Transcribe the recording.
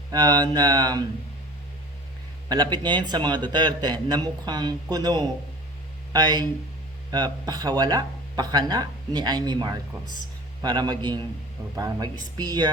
Na malapit ngayon sa mga Duterte na mukhang kuno ay pakawala, pakana ni Imee Marcos para maging o para mag-espiya.